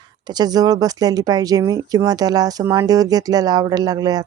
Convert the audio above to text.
त्याच्याजवळ बसलेली पाहिजे मी, किंवा त्याला असं मांडीवर घेतलेलं आवडायला लागलं आहे.